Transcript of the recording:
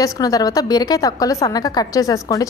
చేసుకున్న తర్వాత బీరకాయ తొక్కలు సన్నగా కట్ చేసేసుకోండి.